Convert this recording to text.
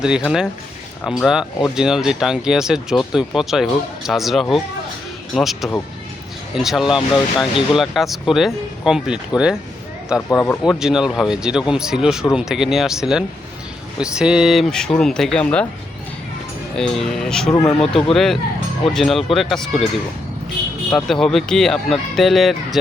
এখানে আমরা অরিজিনাল যে টাঙ্কি আছে, যতই পচাই হোক, ঝাঁঝরা হোক, নষ্ট হোক, ইনশাল্লাহ আমরা ওই টাঙ্কিগুলা কাজ করে কমপ্লিট করে তারপর আবার অরিজিনালভাবে যেরকম ছিল শোরুম থেকে নিয়ে আসছিলেন, ওই সেম শোরুম থেকে আমরা এই শোরুমের মতো করে অরিজিনাল করে কাজ করে দিব। তাতে হবে কি, আপনার তেলের যে